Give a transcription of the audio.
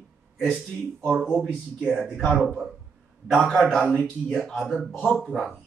ST और OBC के अधिकारों पर डाका डालने की यह आदत बहुत पुरानी है।